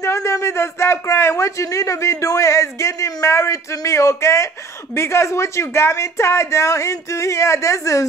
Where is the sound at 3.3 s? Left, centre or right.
Left.